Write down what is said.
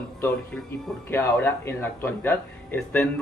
Thorhild y por qué ahora en la actualidad está en